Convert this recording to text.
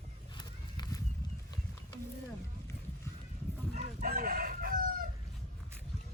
ต้องเลือก ต้องเลือกลูก